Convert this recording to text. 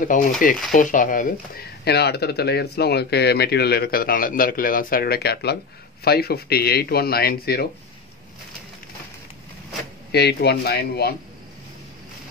அதுக்கு அவங்களுக்கு எக்ஸ்போஸ் ஆகாது. ஏன்னா அடுத்தடுத்த லேயர்ஸில் உங்களுக்கு மெட்டீரியல் இருக்கிறதுனால. இந்த இருக்குல்ல தான் சாரியோட கேட்லாக். 550, 8190, 8191.